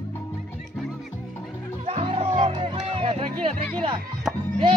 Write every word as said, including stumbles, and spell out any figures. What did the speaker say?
Ya, tranquila, tranquila. Bien.